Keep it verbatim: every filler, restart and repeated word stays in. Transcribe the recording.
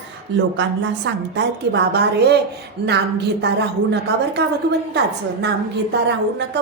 लोकांना सांगतायत की बाबा रे, नाम घेता राहू नका बरं का, भगवंताचं नाम घेता राहू नका.